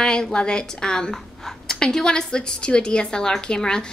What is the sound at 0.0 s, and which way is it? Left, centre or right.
A woman's voice, centre.